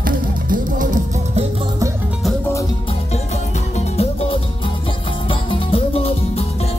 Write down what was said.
Gbé bọ́ọ̀lù, gbé bọ́ọ̀lù, gbé bọ́ọ̀lù, gbé bọ́ọ̀lù, gbé bọ́ọ̀lù.